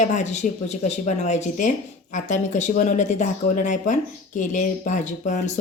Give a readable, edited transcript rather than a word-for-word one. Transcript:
भाजी शेपूची कशी बनवायची ते आता मी कशी बनवलं ते दाखवलं नाही, पण केले भाजी पण.